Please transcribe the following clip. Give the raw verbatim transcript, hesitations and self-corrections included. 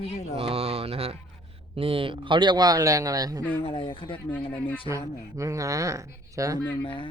ไม่ใช่เหรอ อ๋อนะฮะ นี่เขาเรียกว่าแรงอะไร เมงอะไรอะเขาเรียกเมงอะไรเมงช้างเหรอ แมงงาใช่ไหม เมงม้า